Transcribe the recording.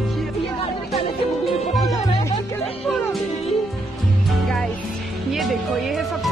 ये गाड़ी पहले से गाइस ये देखो, ये है सबसे।